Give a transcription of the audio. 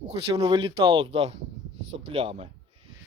Ну, коротше, воно вилітало туди соплями.